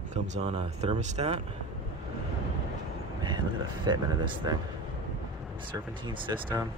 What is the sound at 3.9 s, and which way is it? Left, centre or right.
Speech, centre.